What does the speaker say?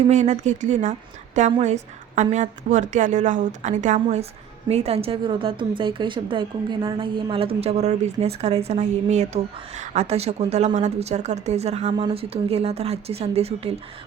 मेहनत घेतली ना, त्यामुळेच आम्ही आत वरती आलेलो आहोत आणि त्यामुळेच मी त्यांच्या विरोधात तुमचा एकही शब्द ऐकून घेणार नाही आहे. मला तुमच्याबरोबर बिझनेस करायचा नाही आहे, मी येतो. आता शकुंतला मनात विचार करते, जर हा माणूस इथून गेला तर हातची संधी सुटेल.